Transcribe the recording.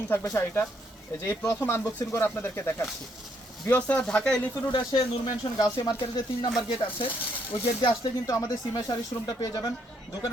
থাকবে শাড়িটা। এই যে এই প্রথম আনবক্সিং করে আপনাদেরকে দেখাচ্ছি। ভিউয়ার্সরা, ঢাকা এলিফেন্ট রোড আসে নূর ম্যানশন গাউসিয়া মার্কেটের যে 3 নাম্বার গেট আছে, ওই গেট দিয়ে আসলে কিন্তু আমাদের সীমা শাড়ি শোরুমটা পেয়ে যাবেন। দোকান।